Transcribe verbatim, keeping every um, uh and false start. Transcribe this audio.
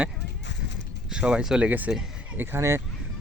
সবাই চলে গেছে এখানে।